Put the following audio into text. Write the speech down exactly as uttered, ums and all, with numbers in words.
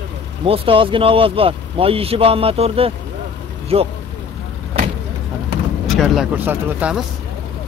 Mostda ozgina ovoz bor. Moy yeyishi bormi motorda? Yo'q. Mana ichkarilar ko'rsatib o'tamiz.